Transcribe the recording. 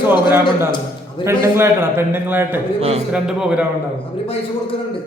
Programme ഉണ്ടായിരുന്നു. പെണ്ണുങ്ങളായിട്ടാ, പെണ്ണുങ്ങളായിട്ട് രണ്ട് programme ഉണ്ടായിരുന്നു. അവര് പൈസ കൊടുക്കുന്നുണ്ട്.